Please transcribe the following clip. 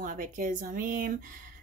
Avèk zanmi m.